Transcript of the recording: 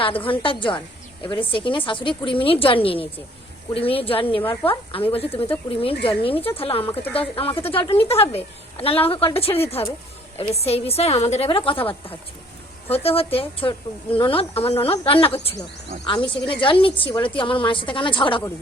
আধ ঘন্টার জল, এবারে সেখানে শাশুড়ি 20 মিনিট জল নিয়ে নিয়েছে। 20 মিনিট জল নেওয়ার পর আমি বলছি, তুমি তো 20 মিনিট জল নিয়ে নিচ্ছ, তাহলে আমাকে তো জলটা নিতে হবে, আর নাহলে আমাকে কলটা ছেড়ে দিতে হবে। এবারে সেই বিষয়ে আমাদের এবারে কথাবার্তা হচ্ছিল। হতে হতে ননদ, আমার ননদ রান্না করছিল, আমি সেখানে জল নিচ্ছি, বলে তুই আমার মায়ের সাথে কেন ঝগড়া করবি?